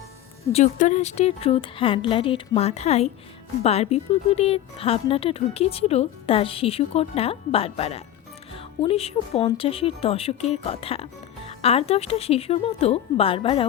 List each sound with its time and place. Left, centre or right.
0.4 s speech: left